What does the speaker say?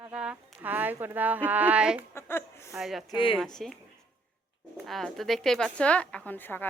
দাদা হাই করে দাও, হাই হাই যাচ্ছে মাসি। তো দেখতেই পাচ্ছ এখন সকাল।